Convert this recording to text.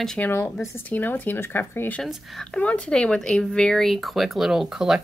My channel. This is Tina with Tina's Craft Creations. I'm on today with a very quick little collect.